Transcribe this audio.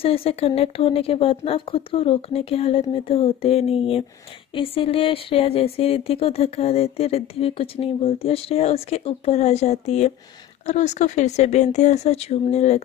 दूसरे से कनेक्ट होने के बाद ना आप खुद को रोकने की हालत में तो होते ही नहीं है। इसीलिए श्रेया जैसी रिद्धि को धक्का देती है, रिद्धि भी कुछ नहीं बोलती और श्रेया उसके ऊपर आ जाती है और उसको फिर से बेइंतहा सा चूमने लगती।